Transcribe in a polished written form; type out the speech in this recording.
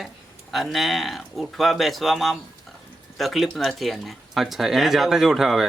અને ઉઠવા બેસવામાં તકલીફ નથી એને. અચ્છા, એની જાતે જ ઉઠે હવે.